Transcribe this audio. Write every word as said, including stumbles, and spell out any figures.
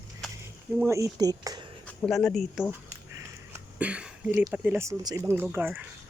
Yung mga itik, wala na dito. Nilipat nila doon sa ibang lugar.